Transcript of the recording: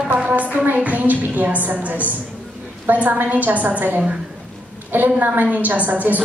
Պատրաստում էի, թե ինչ պիտի ասեմ ձեզ, բայց ամեն ինչ ասաց Էլենան։ Էլենն ամեն ինչ ասաց, ես։